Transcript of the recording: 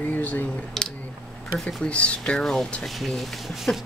Using a perfectly sterile technique.